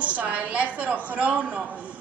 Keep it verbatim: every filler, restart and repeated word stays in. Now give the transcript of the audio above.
Ελεύθερο χρόνο.